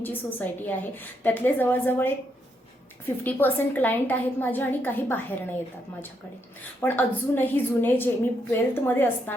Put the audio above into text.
Society आहे, त्यातले जवळजवळ एक 50% क्लायंट आहेत माझे आणि काही बाहेरनं येतात माझ्याकडे. पण अजूनही जुने जे मी 12thमध्ये असताना.